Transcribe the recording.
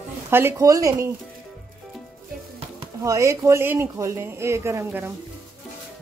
हाली खोलने नहीं। हाँ, ये खोल, ये नहीं खोलने, ये गरम गरम।